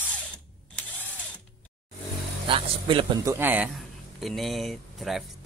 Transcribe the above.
Tak spill bentuknya ya. Ini drive.